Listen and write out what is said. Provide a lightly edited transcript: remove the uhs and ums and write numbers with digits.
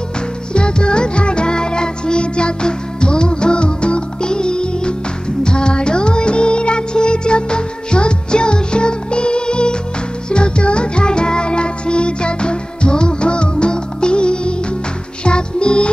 স্রোতধারার আছে যত মোহ মুক্তি, ধরণীর আছে যত সহ্য শক্তি, স্রোতধারার আছে যত মোহ মুক্তি। স্বপ্নে।